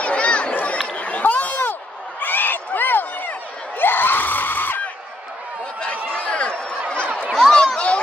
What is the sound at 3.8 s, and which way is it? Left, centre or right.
Screaming, left.